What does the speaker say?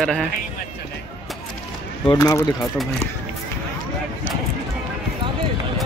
है। रोड में आपको दिखाता हूँ भाई।